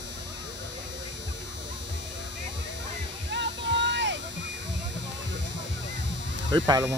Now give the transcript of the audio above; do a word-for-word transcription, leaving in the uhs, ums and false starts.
เฮ้ยปลาลงมา